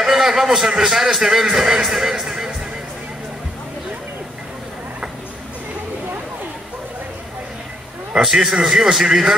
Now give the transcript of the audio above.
Apenas vamos a empezar este evento. Así es, los seguimos invitando.